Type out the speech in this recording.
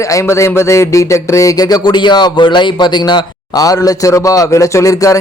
5050 detector. கேட்கக்கூடிய விலை பார்த்தீங்கன்னா 6 லட்சம் ரூபாய் விலை சொல்லியிருக்காரு.